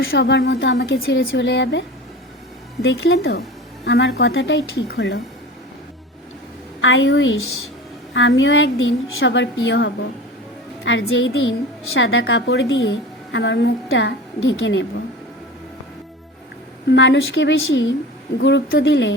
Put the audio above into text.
সবার মতো আমাকে ছেড়ে চলে যাবে। দেখলে তো, আমার কথাটাই ঠিক হলো। I wish আমিও একদিন সবার প্রিয় হব, আর যেই দিন সাদা কাপড় দিয়ে আমার মুখটা ঢেকে নেব। মানুষকে বেশি গুরুত্ব দিলে।